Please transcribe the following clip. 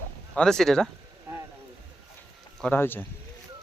আমাদের সিট এটা কটা হয়েছে?